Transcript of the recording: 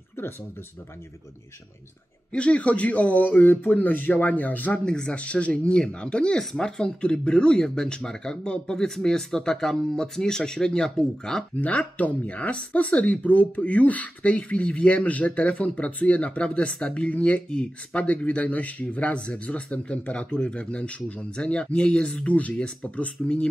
które są zdecydowanie wygodniejsze moim zdaniem. Jeżeli chodzi o płynność działania, żadnych zastrzeżeń nie mam. To nie jest smartfon, który bryluje w benchmarkach, bo powiedzmy jest to taka mocniejsza średnia półka. Natomiast po serii prób już w tej chwili wiem, że telefon pracuje naprawdę stabilnie i spadek wydajności wraz ze wzrostem temperatury we wnętrzu urządzenia nie jest duży, jest po prostu minimalny.